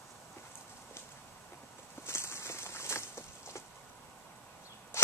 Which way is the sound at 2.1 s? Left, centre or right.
Left.